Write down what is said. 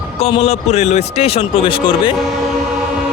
Kamalapur railway station প্রবেশ করবে।